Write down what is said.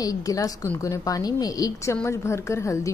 एक गिलास कुनकुने पानी में 1 चम्मच भरकर हल्दी।